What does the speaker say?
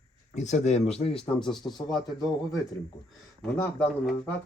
І це дає можливість нам застосувати довгу витримку. Вона в даному випадку.